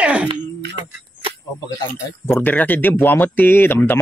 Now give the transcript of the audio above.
Order ka ketdi, buamet ti damdama.